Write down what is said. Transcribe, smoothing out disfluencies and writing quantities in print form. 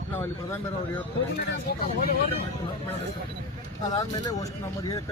ನಾವು ಅಲ್ಲಿ ಪ್ರಧಾನಿ ಅವ್ರು ಹೇಳ್ತಾರೆ. ಅದಾದಮೇಲೆ ಅಷ್ಟು ನಮ್ಮದು.